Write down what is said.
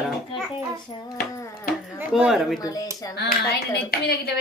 పోవారా మిట్టు? ఆయన నెత్తి మీద గిట్ల.